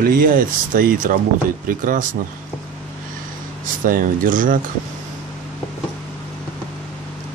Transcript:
Влияет, стоит, работает прекрасно. Ставим в держак.